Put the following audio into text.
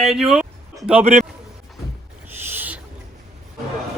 Dobry.